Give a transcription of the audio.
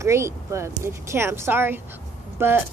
Great, but if you can't, I'm sorry. But.